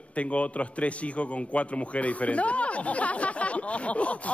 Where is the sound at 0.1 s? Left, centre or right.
Left.